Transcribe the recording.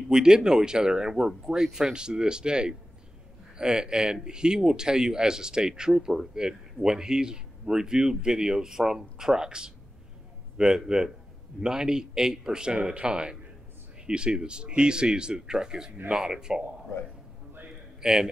We did know each other, and we're great friends to this day. And he will tell you as a state trooper that when he's reviewed videos from trucks, that 98% of the time he sees that the truck is not at fault. Right. And